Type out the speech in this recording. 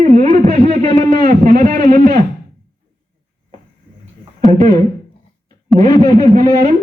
మూడు ప్రశ్నలకు ఏమన్నా సమాధానం ఉందా అంటే మూడు ప్రశ్నలకు సమాధానం.